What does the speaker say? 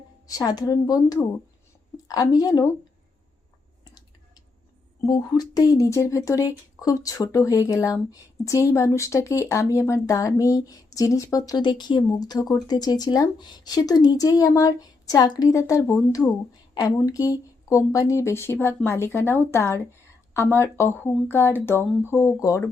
সাধারণ বন্ধু। আমি যেন মুহূর্তেই নিজের ভেতরে খুব ছোট হয়ে গেলাম। যেই মানুষটাকে আমি আমার দামি জিনিসপত্র দেখিয়ে মুগ্ধ করতে চেয়েছিলাম, সে তো নিজেই আমার চাকরিদাতার বন্ধু, এমনকি কোম্পানির বেশিরভাগ মালিকানাও তার। আমার অহংকার, দম্ভ, গর্ব।